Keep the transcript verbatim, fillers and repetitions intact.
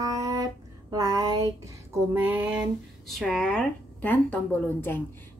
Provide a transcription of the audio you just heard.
Like, komen, share, dan tombol lonceng.